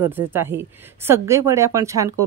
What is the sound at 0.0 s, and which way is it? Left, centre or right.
Speech, centre.